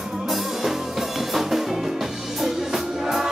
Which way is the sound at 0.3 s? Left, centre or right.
Centre.